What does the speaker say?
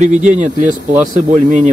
Приведение лесополосы более-менее